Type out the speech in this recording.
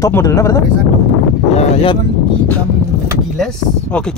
Top model na, brother? Brezza top model. Yeah, yeah. This one key come keyless. Okay.